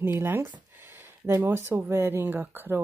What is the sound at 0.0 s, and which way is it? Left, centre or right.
Speech, right.